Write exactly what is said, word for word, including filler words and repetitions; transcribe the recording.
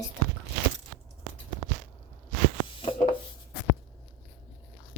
Ось так.